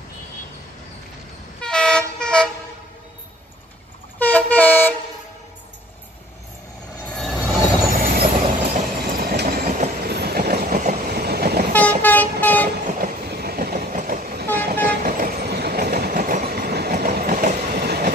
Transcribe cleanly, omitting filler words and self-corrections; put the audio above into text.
(no speech)